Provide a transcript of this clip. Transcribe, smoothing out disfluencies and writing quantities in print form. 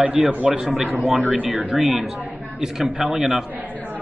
Idea of what if somebody could wander into your dreams is compelling enough.